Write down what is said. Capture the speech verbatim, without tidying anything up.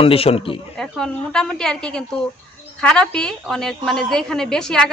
Condition কি? এখন মোটামুটি আর কি, কিন্তু খারাপই অনেক, মানে যেখানে বেশি।